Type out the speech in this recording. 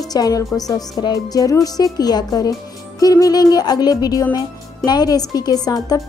Channel को subscribe ज़रूर से किया करें। फिर मिलेंगे अगले वीडियो में नए रेसिपी के साथ। तब।